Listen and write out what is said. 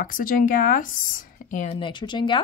Oxygen gas and nitrogen gas.